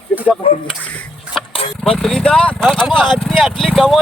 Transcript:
ભત્રીજા, આમાં આજની આટલી કમાણી.